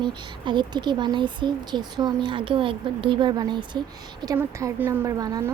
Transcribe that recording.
আগের থেকেই বানাইছি, জেসো আমি আগেও একবার দুইবার বানাইছি, এটা আমার থার্ড নাম্বার বানানো।